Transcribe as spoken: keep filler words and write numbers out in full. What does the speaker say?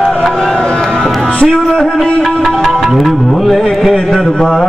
शिव लहरी मेरे भोले के दरबार।